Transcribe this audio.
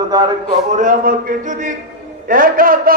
কবরে আমাকে যদি একা।